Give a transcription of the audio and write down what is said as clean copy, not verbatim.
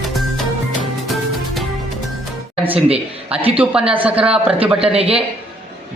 ಸಿಂಧೆ ಅತಿಥಿ ಉಪನ್ಯಾಸಕರ ಪ್ರತಿಭಟನೆಗೆ.